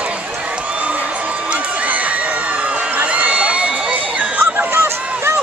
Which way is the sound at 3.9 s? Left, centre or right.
Right.